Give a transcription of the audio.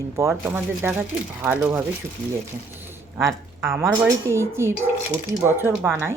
পর তোমাদের দেখাচ্ছি ভালোভাবে শুকিয়ে গেছে। আর আমার বাড়িতে এই চিপস প্রতি বছর বানাই।